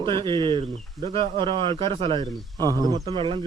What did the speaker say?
Area ആയിരുന്നു. ഇതൊക്കെ ഓരോ ആൾക്കാരുടെ സ്ഥലമായിരുന്നു. അത് മൊത്തം വെള്ളം.